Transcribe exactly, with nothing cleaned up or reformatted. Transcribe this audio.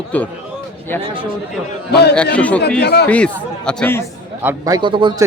সত্তর, মানে একশো সত্তর পিস। আচ্ছা, আর ভাই কত করে?